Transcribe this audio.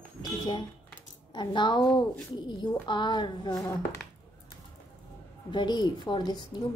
ठीक है। And now you are ready for this new.